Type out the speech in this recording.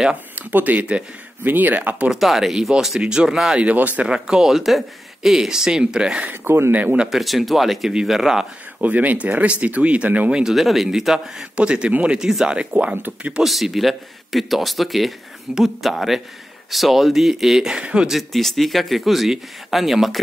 Potete venire a portare i vostri giornali, le vostre raccolte e sempre con una percentuale che vi verrà ovviamente restituita nel momento della vendita, potete monetizzare quanto più possibile piuttosto che buttare soldi e oggettistica, che così andiamo a creare.